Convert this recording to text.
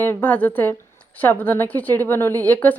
भाजत आहे. साबुदाणा खिचडी बनवली. एकच.